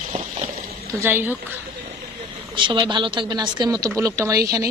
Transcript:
তো যাই হোক, সবাই ভালো থাকবেন। আজকের মতো ব্লগটা আমার এইখানেই।